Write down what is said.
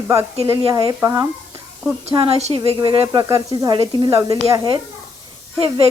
बाग केलेली आहे. पहा, खूप छान अशी वेगवेगळ्या प्रकारची झाडे तिने लावलेली आहेत. हे.